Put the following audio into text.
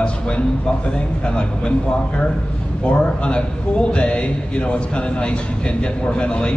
Less wind buffeting, kind of like a wind blocker. Or on a cool day, you know, it's kind of nice, you can get more ventilation.